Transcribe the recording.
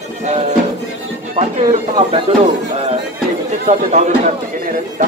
පංචවීර සහ බැඳුණු මේ විශිෂ්ටත්වය තවදුරටත් ගෙන.